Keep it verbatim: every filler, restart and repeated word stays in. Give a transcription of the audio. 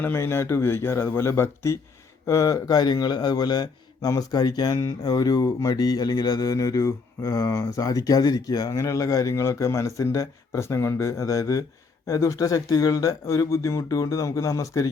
മെയിനായിട്ട് ഉപയോഗിക്കാറ്. അതുപോലെ ഭക്തി കാര്യങ്ങൾ, അതുപോലെ നമസ്കരിക്കാൻ ഒരു മടി, അല്ലെങ്കിൽ അതിനൊരു സാധിക്കാതിരിക്കുക, അങ്ങനെയുള്ള കാര്യങ്ങളൊക്കെ മനസ്സിന്റെ പ്രശ്നം കൊണ്ട്, അതായത് ദുഷ്ടശക്തികളുടെ ഒരു ബുദ്ധിമുട്ട് കൊണ്ട് നമുക്ക് നമസ്കരിക്കാൻ.